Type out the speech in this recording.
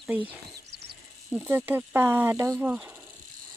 Thì mình chơi thơ ba đâu vô.